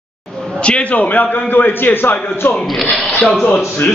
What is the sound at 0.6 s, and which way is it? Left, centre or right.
A man's voice, left.